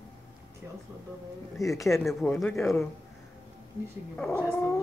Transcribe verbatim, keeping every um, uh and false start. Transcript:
He a catnip whore. Look at him. You should give him just a